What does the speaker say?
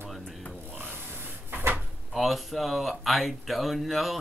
One who wanted it. Also, I don't know.